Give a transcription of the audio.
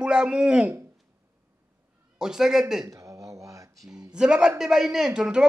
Bulamu okitegedde? Nga babawaaki? Ze babadde balina entono.